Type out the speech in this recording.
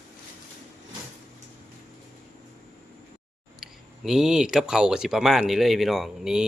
นี่กับข้าวก็สิประมาณนี้เลยพี่น้อง นี่